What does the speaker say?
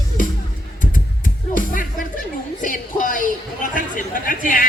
ลูกบ้านมันคือหนุ่มเส้นคอย ว่าทั้งสินพันทักเชีย